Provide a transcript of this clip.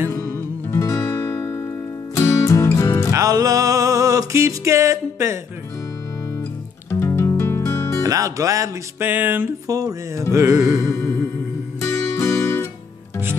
Our love keeps getting better, and I'll gladly spend forever.